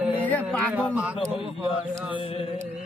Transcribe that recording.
পাগল। হইয়াছে।